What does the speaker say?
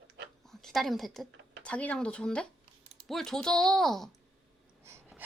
기다리면 될 듯? 자기장도 좋은데? 뭘 조져?